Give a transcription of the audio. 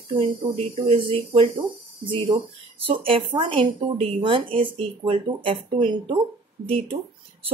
F2 into D2 is equal to 0. So F1 into D1 is equal to F2 into D2. So